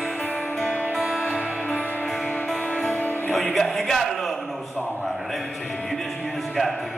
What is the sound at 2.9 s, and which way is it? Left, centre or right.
Music, left.